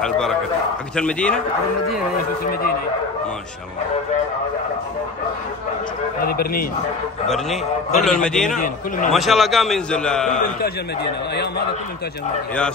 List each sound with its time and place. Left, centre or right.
0.0 s a man's voice: centre
6.2 s a man's voice: left
7.2 s a man's voice: centre
8.5 s a man's voice: left
9.1 s a man's voice: centre